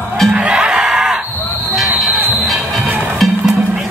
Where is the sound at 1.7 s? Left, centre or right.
Centre.